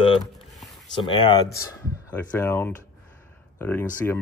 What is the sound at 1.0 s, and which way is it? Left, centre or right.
Speech, centre.